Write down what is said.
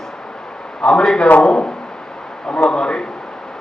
அமெரிக்காவும் நம்மளை மாதிரி.